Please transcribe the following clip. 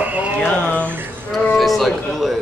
Yum. Tastes like Kool-Aid.